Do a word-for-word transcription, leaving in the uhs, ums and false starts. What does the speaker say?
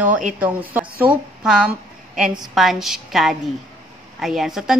Itong soap pump and sponge caddy. Ayan. So,